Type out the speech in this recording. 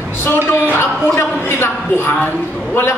So nung ang una kong tinakbuhan, wala.